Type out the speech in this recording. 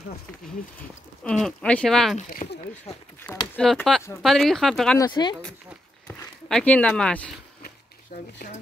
Ahí se van. Los padre e hija pegándose. ¿A quién da más?